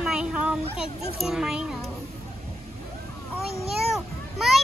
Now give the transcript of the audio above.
My home, because this is my home. Oh no, my